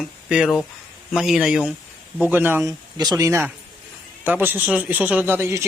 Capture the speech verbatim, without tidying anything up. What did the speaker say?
Pero mahina yung buga ng gasolina. Tapos isusunod natin i-check.